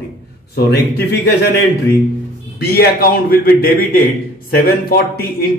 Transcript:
So rectification entry, B account will be debited 740 in.